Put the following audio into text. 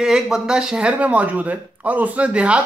एक बंदा शहर में मौजूद है और उसने देहात।